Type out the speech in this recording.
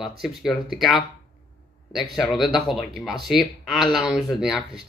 Τα chips κυριολεκτικά δεν ξέρω, δεν τα έχω δοκιμάσει, αλλά νομίζω ότι είναι άχρηστα.